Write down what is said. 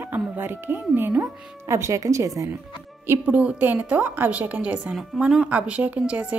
అమ్మవారికి నేను అభిషేకం చేశాను. ఇప్పుడు తేనెతో అభిషేకం చేశాను. మనం అభిషేకం చేసే